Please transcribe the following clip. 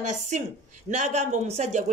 Na ssimu n'agamba omusajja gwe.